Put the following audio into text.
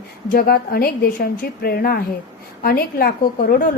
जगात अनेक देशांची प्रेरणा आहेत. अनेक लाखो करोडो.